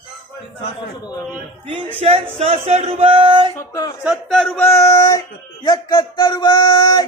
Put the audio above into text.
366 रुपये, 70 रुपये, 71 रुपये.